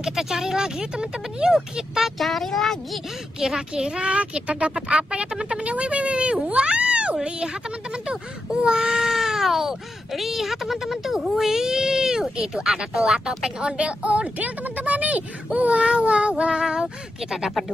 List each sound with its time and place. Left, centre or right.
0.0 s speech: centre
2.1 s speech: centre
3.3 s speech: centre
6.4 s cat: right
7.2 s speech: right
9.0 s speech: centre; by 15.8 s right
15.8 s speech: right